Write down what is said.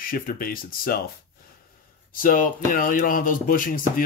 Shifter base itself. So, you know, you don't have those bushings to deal